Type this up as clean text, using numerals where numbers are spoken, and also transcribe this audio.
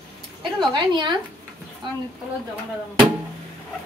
এইটো লগাই নিয়া। তলত যাব নাজানো।